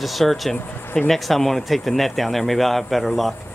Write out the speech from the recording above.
Just searching. I think next time I want to take the net down there, maybe I'll have better luck.